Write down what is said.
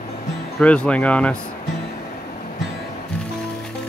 Drizzling on us.